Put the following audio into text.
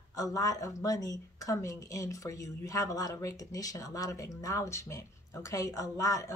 A lot of money coming in for you. You have a lot of recognition, a lot of acknowledgement, okay? A lot